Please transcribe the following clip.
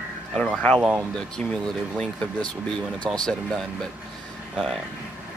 I don't know how long the cumulative length of this will be when it's all said and done, but